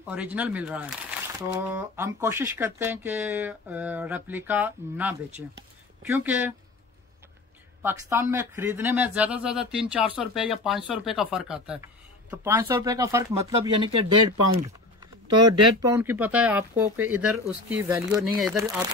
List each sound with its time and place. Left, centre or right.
0.1 s speech: centre
5.6 s a sound: centre
7.8 s speech: centre
15.8 s speech: centre